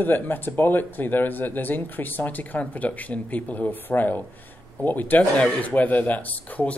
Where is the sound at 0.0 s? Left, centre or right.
Left.